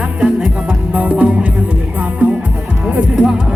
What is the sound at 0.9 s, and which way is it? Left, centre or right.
Music, right.